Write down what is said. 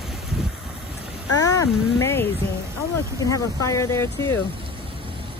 Amazing. Oh, look, you can have a fire there too.